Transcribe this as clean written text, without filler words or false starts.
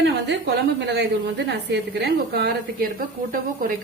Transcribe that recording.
நான் வந்து குழம்பு மிளகாய் தூள் வந்து நான் சேர்த்துக்கிறேன். உங்க காரத்துக்கு ஏற்ப கூட்டவோ குறைக்க.